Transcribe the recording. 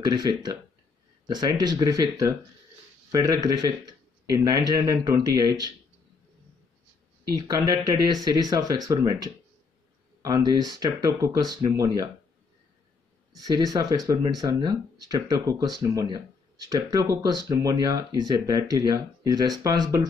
Griffith. The scientist Griffith, Frederick Griffith, in 1928, he conducted a series of experiments on the Streptococcus pneumonia. Series of experiments on the Streptococcus pneumonia. Streptococcus pneumonia is a bacteria is responsible